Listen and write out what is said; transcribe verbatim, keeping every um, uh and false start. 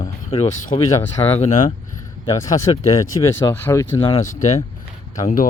그리고 소비자가 사가거나 내가 샀을 때 집에서 하루 이틀 놔놨을 때 당도.